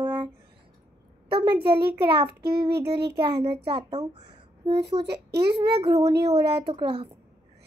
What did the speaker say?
तो मैं जल्दी क्राफ्ट की भी वीडियो लेके आना चाहता हूँ। मैं सोचा इसमें ग्रो नहीं हो रहा है तो क्राफ्ट।